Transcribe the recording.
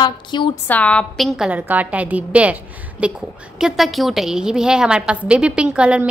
Cute सा pink colour का teddy bear, देखो कितना क्यूट है ये। ये भी है हमारे पास baby pink colour में।